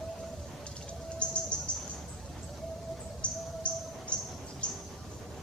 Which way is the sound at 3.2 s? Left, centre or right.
Left.